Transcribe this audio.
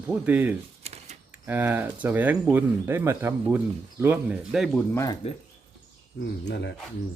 ผู้ที่ แสวงบุญได้มาทำบุญร่วมเนี่ยได้บุญมากเด้ นั่นแหละ